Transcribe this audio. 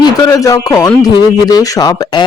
ভিতরে যখন ধীরে ধীরে সব।